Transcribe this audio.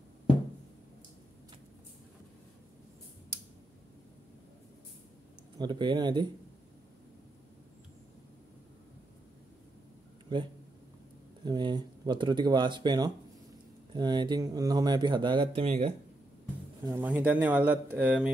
ඔයාලට පේනවා ඇති. මේ වතුර ටික වාෂ්ප වෙනවා. ඉතින් ඔන්න ඔහොමයි අපි හදාගත්තේ මේක. මං හිතන්නේ ඔයාලත් මේ.